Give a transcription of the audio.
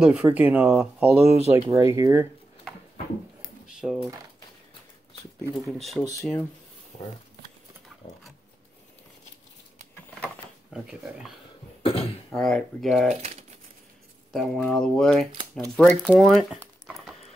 The freaking holos like right here, so people can still see them. Where? Oh. Okay. All right, we got that one out of the way. Now Breakpoint.